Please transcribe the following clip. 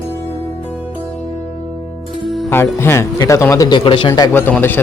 আর হ্যাঁ, এটা তোমাদের ডেকোরেশনটা একবার তোমাদের সাথে।